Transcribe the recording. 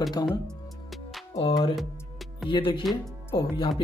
करता हूँ और ये देखिए, ओह यहाँ पे।